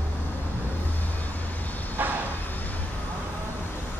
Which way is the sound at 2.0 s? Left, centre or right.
Right.